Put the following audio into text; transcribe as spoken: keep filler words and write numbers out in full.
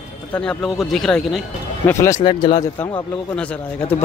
पता नहीं आप लोगों को दिख रहा है कि नहीं, मैं फ्लैश लाइट जला देता हूँ, आप लोगों को नज़र आएगा। तो।